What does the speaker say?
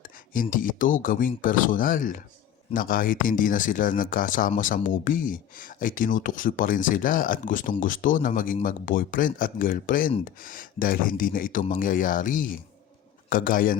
Hindi ito gawing personal na kahit hindi na sila nagkasama sa movie ay tinutukso pa rin sila at gustong gusto na maging mag-boyfriend at girlfriend dahil hindi na ito mangyayari. Kagaya